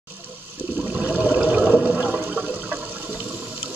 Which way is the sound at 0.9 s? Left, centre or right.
Centre.